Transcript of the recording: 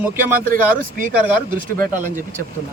ముఖ్యమంత్రి గారు, స్పీకర్ గారు దృష్టి పెట్టాలని చెప్పి చెప్తున్నారు.